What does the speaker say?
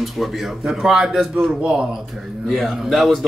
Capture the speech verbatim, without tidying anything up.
Scorpio. The pride does build a wall out there, you know. Yeah, that was the.